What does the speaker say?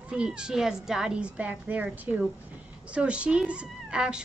Feet. She has dotties back there too. So she's actually